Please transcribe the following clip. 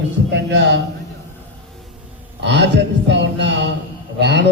విస్తృతంగా ఆచరిస్తా ఉన్న రాను.